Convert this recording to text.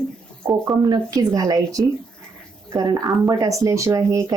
कोकम नक्कीच घालायची, कारण आंबट असल्याशिवाय हे.